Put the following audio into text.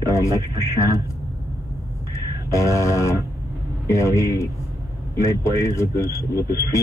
That's for sure. He made plays with his feet.